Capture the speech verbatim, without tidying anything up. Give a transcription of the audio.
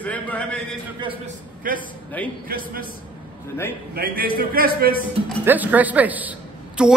December, how many days till Christmas? Chris? Nine. Christmas. Is it nine? Nine days till Christmas. This Christmas, don't.